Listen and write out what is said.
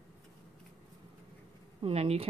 And then you can